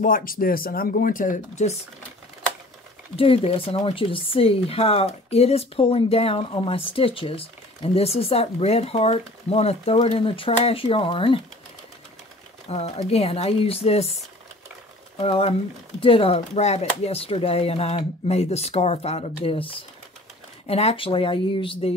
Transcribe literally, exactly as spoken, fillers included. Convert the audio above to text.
Watch this, and I'm going to just do this, and I want you to see how it is pulling down on my stitches. And this is that Red Heart, want to throw it in the trash yarn. Uh, again, I use this, well, I did a rabbit yesterday, and I made the scarf out of this. And actually, I used the